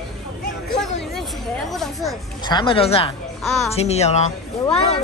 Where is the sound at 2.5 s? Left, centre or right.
Centre.